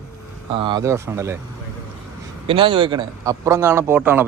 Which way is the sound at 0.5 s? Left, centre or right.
Centre.